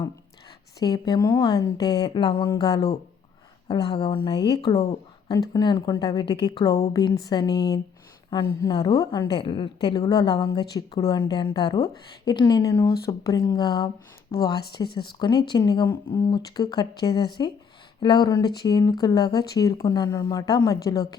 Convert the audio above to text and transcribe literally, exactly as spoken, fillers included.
Shape ఏమో అంటే లవంగాలు లాగా ఉన్నాయి. క్లోవ్ అందుకని అనుకుంటా వీటికి క్లోవ్ బీన్స్ అని అంటున్నారు. అంటే తెలుగులో లవంగ చిక్కుడు అంటే అంటారు. వీటిని నేను శుభ్రంగా వాష్ చేసేసుకొని చిన్నగా ముచ్చుకు కట్ చేసేసి ఇలా రెండు చీలికల్లాగా చీరుకున్నాను అనమాట మధ్యలోకి.